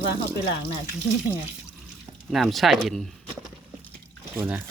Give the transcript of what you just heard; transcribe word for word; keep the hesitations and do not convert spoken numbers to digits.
ว่าเขาไปล้างหน้าที่นี่ไง น้ำชาเย็น ดูนะ